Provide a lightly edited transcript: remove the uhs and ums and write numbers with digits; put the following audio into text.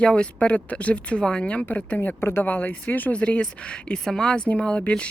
Я ось перед живцюванням, перед тим як продавала і свіжу зріз, і сама знімала більш.